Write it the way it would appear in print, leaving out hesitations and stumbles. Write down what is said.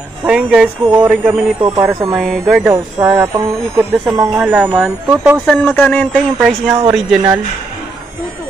So ayun guys, kukuha rin kami nito para sa may guardhouse. Sa pang-ikot doon sa mga halaman. 2,000 magkano yun tayo yung price niya original? 2,2.